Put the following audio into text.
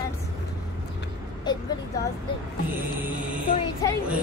It really does. So you're telling me.